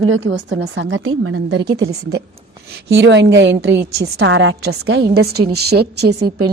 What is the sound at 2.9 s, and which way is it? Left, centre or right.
A woman's voice, right.